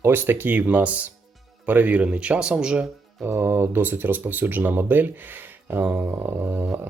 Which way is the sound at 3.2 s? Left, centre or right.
Right.